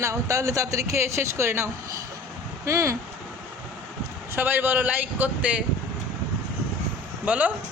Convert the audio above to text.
নাও তাহলে তাড়াতাড়ি খেয়ে শেষ করে নাও। সবাই বলো লাইক করতে, বলো।